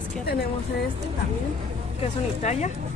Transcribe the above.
Tenemos este también, que es unitalla.